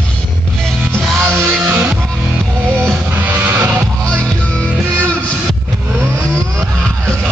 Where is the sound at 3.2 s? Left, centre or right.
Right.